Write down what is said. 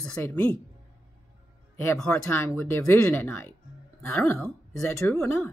To say to me, they have a hard time with their vision at night. I don't know. Is that true or not?